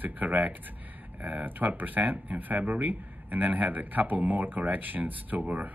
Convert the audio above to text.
To correct 12% in February, and then had a couple more corrections toward